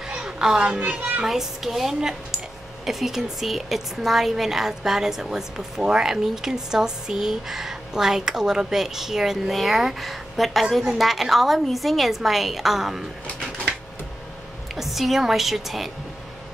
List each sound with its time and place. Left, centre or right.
0.1 s a child's voice: centre
1.2 s a woman's voice: centre
14.8 s a woman's voice: centre